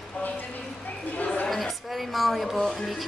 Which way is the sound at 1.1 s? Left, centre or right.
Left.